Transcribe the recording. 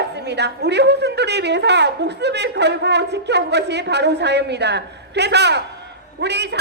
우리 후손들을 위해서 목숨을 걸고 지켜온 것이 바로 자유입니다. 그래서 우리.